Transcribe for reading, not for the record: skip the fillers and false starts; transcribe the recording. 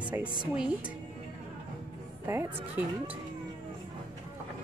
Say sweet. That's cute.